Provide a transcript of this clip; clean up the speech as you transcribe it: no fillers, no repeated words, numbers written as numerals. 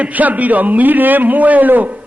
ဖြတ်ပြီးတော့ မီးတွေမွှေးလို့။